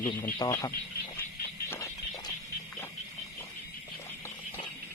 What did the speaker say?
ลุ้นกันต่อครับ